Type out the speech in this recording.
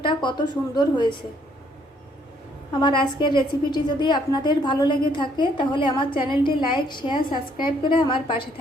কত সুন্দর হয়েছে। আমার আজকের রেসিপিটি যদি আপনাদের ভালো লেগে থাকে তাহলে আমার চ্যানেলটি like, share, subscribe করে আমার পাশে থাকবেন।